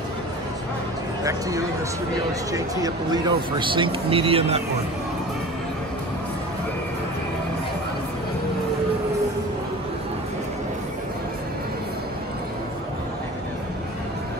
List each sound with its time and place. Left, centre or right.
1.2 s speech: centre